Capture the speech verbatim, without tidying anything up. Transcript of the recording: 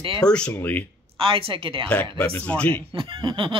Personally, I took it down there this packed by Missus morning. G.